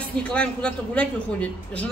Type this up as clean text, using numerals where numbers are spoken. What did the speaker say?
С Николаем куда-то гулять уходит. Жена.